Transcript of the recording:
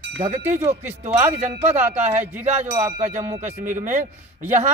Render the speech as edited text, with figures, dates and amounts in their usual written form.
धरती जो किश्तवाड़ जनपद आता है, जिला जो आपका जम्मू कश्मीर में, यहाँ।